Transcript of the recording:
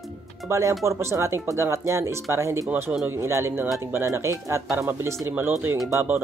Bale, ang purpose ng ating pag-angat niyan is para hindi po masunog yung ilalim ng ating banana cake at para mabilis din maluto yung ibabaw.